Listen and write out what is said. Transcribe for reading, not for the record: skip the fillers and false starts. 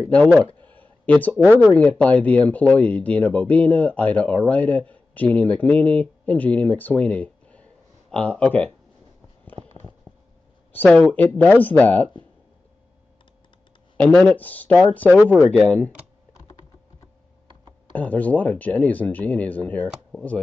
Now look, it's ordering it by the employee, Dina Bobina, Ida Orida, Jeannie McMeany, and Jeannie McSweeney. Okay. So it does that, and then it starts over again. Oh, there's a lot of Jennies and Jeannies in here. What was I